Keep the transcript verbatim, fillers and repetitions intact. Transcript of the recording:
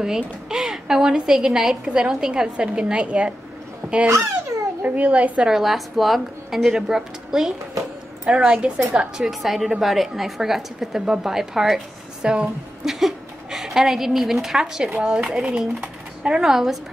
I want to say goodnight because I don't think I've said goodnight yet. And I realized that our last vlog ended abruptly. I don't know, I guess I got too excited about it and I forgot to put the bye-bye part. So, and I didn't even catch it while I was editing. I don't know, I was